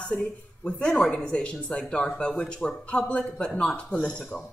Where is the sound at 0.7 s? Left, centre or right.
Centre.